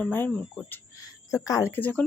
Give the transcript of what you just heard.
মায়ের মুকুট। তো কালকে যখন